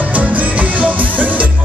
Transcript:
Contigo.